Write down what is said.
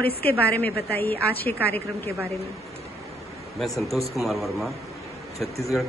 और इसके बारे में बताइए, आज के कार्यक्रम के बारे में। मैं संतोष कुमार वर्मा, छत्तीसगढ़।